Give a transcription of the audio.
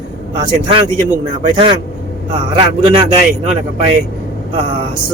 เส้นทางที่จะมุ่งหน้าไปทาง ราชบุรณะได้เนาะแล้วก็ไป